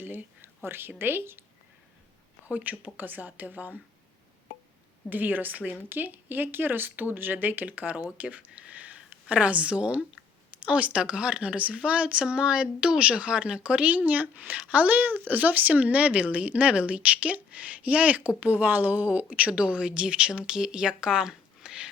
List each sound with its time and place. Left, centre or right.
0.0 s speech: right
2.5 s speech: right
5.0 s speech: right; by 21.8 s centre